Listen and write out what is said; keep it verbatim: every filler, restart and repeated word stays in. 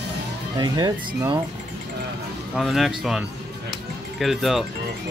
Any hits? No. On the next one. Get it dealt.